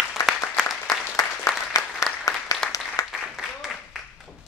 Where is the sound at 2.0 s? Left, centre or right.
Left.